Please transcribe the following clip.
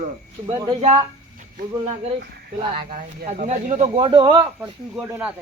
તું બંધ થઈ જા, બોલ બોલ ના કરીશ. પેલા આ દીનાજીનો તો ગોડો હો, પણ તું ગોડો ના થાય.